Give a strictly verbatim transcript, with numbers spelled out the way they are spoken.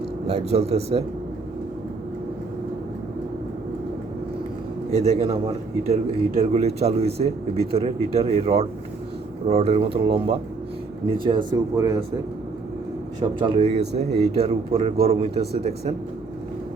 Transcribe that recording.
Light জ্বলতেছে। এই দেখেন আমার হিটার, হিটারগুলি চালু হয়েছে। ভিতরে হিটার, এই রড, রডের মতন লম্বা, নিচে আছে উপরে আছে, সব চালু হয়ে গেছে। এইটার উপরে গরম হইতেছে, দেখছেন।